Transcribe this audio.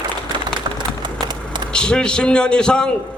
70년 이상